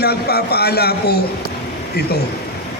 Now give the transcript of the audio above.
Nagpapala po ito.